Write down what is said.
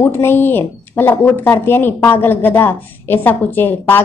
ऊँट नहीं है, मतलब ऊँट करती है नहीं, पागल गधा ऐसा कुछ है। पागल।